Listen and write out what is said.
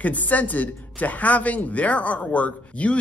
Consented to having their artwork used.